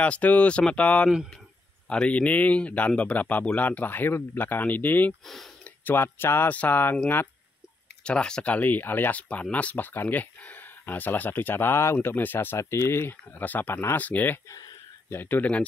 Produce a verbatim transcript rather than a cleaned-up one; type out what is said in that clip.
Swastiastu semeton, hari ini dan beberapa bulan terakhir belakangan ini cuaca sangat cerah sekali alias panas bahkan nggih. Nah, salah satu cara untuk mensiasati rasa panas nggih, yaitu dengan.